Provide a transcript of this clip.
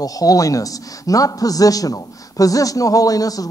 Holiness, not positional. Positional holiness is